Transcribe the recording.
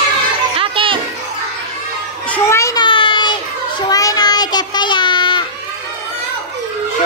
โอเค ช่วยหน่อย ช่วยหน่อย เก็บขยะ.